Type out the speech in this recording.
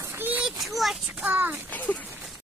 И точка.